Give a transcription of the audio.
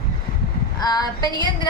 അപ്പൊ എനിക്ക് എന്തിനാ